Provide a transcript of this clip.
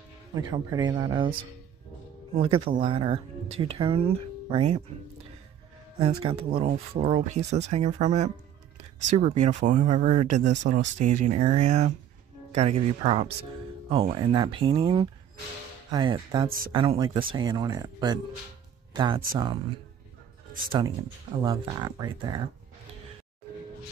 Look how pretty that is. Look at the ladder. Two-toned, right? And it's got the little floral pieces hanging from it. Super beautiful. Whoever did this little staging area, gotta give you props. Oh, and that painting, I don't like the saying on it, but that's stunning. I love that right there.